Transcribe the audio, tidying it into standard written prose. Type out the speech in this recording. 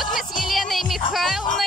Мы с Еленой Михайловной.